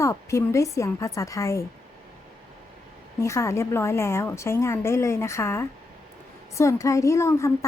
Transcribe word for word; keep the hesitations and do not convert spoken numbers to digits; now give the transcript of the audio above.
อบพิมพ์ด้วยเสียงภาษาไทย นี่ค่ะเรียบร้อยแล้วใช้งานได้เลยนะคะ ส่วนใครที่ลองทำตาม